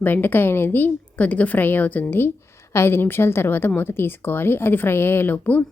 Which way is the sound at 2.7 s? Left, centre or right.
Left.